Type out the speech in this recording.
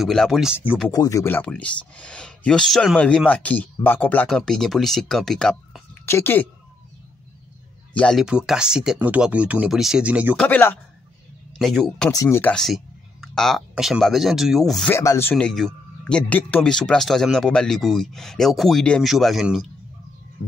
Pre lapolis, yo poko rive pre lapolis. Yo sèlman remake bakòp la kanpe, gen polisye k kanpe k ap tcheke. Y ale pou yo kase tèt moto a pou yo tounen. Polisye yo di nèg yo kanpe la! Nèg yo kontinye kase. A, monchè m pa bezwen di w, yo ouvè bal sou nèg yo. Gen 2 k tonbe sou plas, twazyèm nan pran bal li kouri. Lè yo kouri dèyè misye yo pa jwenn li.